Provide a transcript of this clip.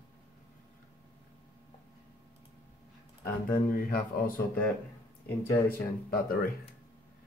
And then we have also the intelligent battery.